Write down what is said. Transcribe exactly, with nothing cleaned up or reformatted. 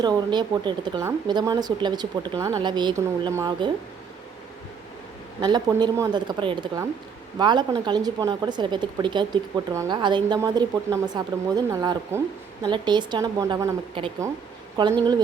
உருண்டையாக போட்டு எடுத்துக்கலாம். மிதமான சூட்டில் வச்சு போட்டுக்கலாம். நல்லா வேகணும் உள்ள மாவு. நல்லா பொன்னிறமாக வந்ததுக்கப்புறம் எடுத்துக்கலாம். வாழைப்பழம் கழிஞ்சு போனால் கூட சில பேர்த்துக்கு பிடிக்காது, தூக்கி போட்டுருவாங்க. அதை இந்த மாதிரி போட்டு நம்ம சாப்பிடும்போது நல்லாயிருக்கும். நல்லா டேஸ்ட்டான போண்டாவாக நமக்கு கிடைக்கும். குழந்தைங்களும்.